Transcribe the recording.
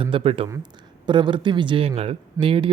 ബന്ധപ്പെട്ടും പ്രവൃത്തി വിജയങ്ങൾ.